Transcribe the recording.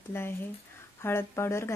आहे. हळद पावडर.